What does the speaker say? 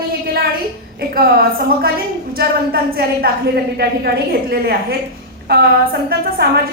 हे केलं आणि एक समकालीन विचारवंतांचे अनेक दाखले त्यांनी त्या ठिकाणी घेतलेले आहेत. संतांचा सामाजिक.